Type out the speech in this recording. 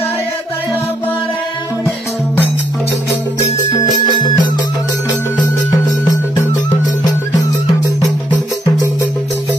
यतै पराउने।